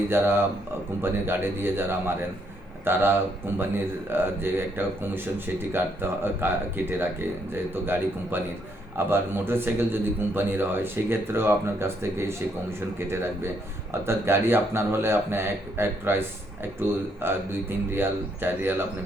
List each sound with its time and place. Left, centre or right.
0.1 s speech: right
14.0 s speech: right